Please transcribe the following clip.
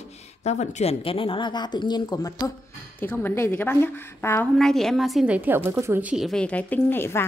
Do vận chuyển cái này nó là ga tự nhiên của mật thôi, thì không vấn đề gì các bác nhé. Và hôm nay thì em xin giới thiệu với cô chú anh chị về cái tinh nghệ vàng.